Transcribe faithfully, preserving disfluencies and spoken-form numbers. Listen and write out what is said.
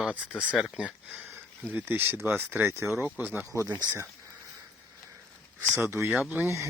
п'ятнадцяте серпня дві тисячі двадцять третього року, знаходимося в саду яблуні.